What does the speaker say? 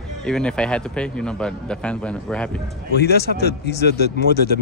Even if I had to pay, but the fans were happy. Well, he does have to. He's the more the.